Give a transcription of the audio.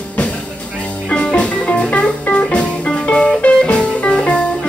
Doesn't make me.